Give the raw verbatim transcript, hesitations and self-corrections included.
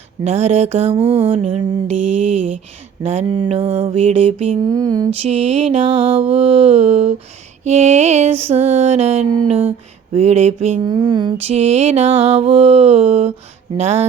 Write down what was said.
నరకము నుండి నన్ను విడిపించినావు. యేసు నన్ను విడిపించినావు. నా.